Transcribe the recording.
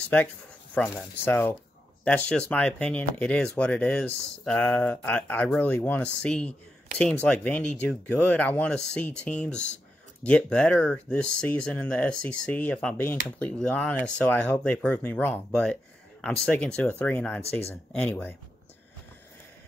Expect from them. So that's just my opinion. It is what it is. I really want to see teams like Vandy do good. I want to see teams get better this season in the SEC, if I'm being completely honest. So I hope they prove me wrong. But I'm sticking to a 3-9 season anyway.